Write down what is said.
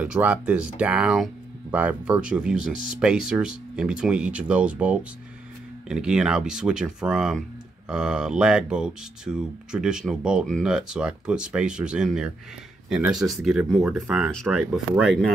Drop this down by virtue of using spacers in between each of those bolts. And again, I'll be switching from lag bolts to traditional bolt and nut, so I can put spacers in there, and that's just to get a more defined stripe. But for right now,